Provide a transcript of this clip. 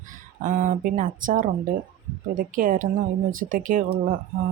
പിന്നെ അച്ചാറുണ്ട്. അപ്പോൾ ഇതൊക്കെയായിരുന്നു ഇന്ന് ഉച്ചത്തേക്ക് ഉള്ള.